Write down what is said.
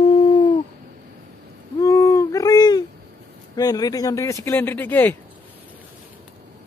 Ngeri. Wen ritik nyon ritik sikilin ritik ke.